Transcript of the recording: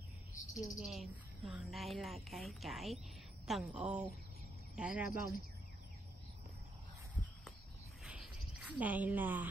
Dưa gang. Còn đây là cây cải tần ô đã ra bông. Đây là.